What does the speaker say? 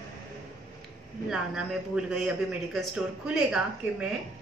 लाना मैं भूल गई। अभी मेडिकल स्टोर खुलेगा कि मैं।